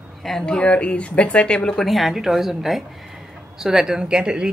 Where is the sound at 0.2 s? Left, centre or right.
Centre.